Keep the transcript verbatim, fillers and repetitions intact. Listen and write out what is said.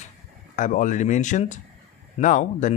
I've already mentioned. Now the